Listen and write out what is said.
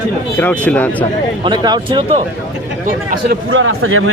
Crowd ছিল, আচ্ছা। অনেক ক্রাউড ছিল তো, তো আসলে পুরো রাস্তা জ্যাম হয়ে।